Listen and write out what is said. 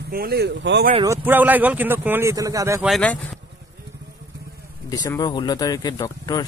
কুঁৱলী হ'ব পাৰে, ৰ'দ পুৰা ওলাই গ'ল, কিন্তু কুঁৱলী এতিয়ালৈকে আদায় হোৱাই নাই। ডিচেম্বৰ 16 তাৰিখে ডক্টৰ।